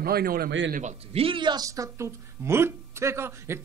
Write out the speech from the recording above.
Naine olema eelnevalt viljastatud mõttega, et.